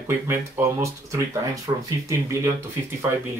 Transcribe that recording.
Equipment almost three times from 15 billion to 55 billion.